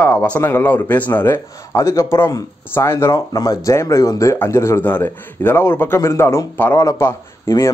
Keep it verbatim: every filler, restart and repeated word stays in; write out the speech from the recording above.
வசனங்கள்லாம் அவர் பேசினார். அதுக்கப்புறம் சாயந்தரம் நம்ம ஜெயம் ரவி வந்து அஞ்சலி செலுத்தினார். இதெல்லாம் ஒரு பக்கம் இருந்தாலும் பரவாயில்லப்பா, இவன்.